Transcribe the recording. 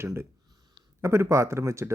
അപ്പോൾ ഒരു പാത്രം വെച്ചിട്ട്.